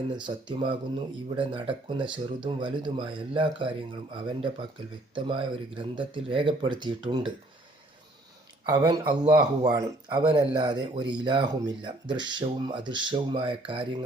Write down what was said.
എന്നത് സത്യമാകുന്നു. ഇവിടെ നടക്കുന്ന ചെറുതും വലുതുമായ എല്ലാ കാര്യങ്ങളും അവന്റെ പക്കൽ വ്യക്തമായ ഒരു ഗ്രന്ഥത്തിൽ രേഖപ്പെടുത്തിയിട്ടുണ്ട്. അവൻ അല്ലാഹുവാണ്, അവനല്ലാതെ ഒരു ഇലാഹുമില്ല. ദൃശ്യവും അദൃശ്യവുമായ കാര്യങ്ങൾ.